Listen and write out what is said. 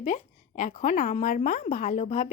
এখন আমার মা ভালোভাবে।